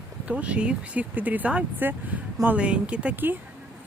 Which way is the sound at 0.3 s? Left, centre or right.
Centre.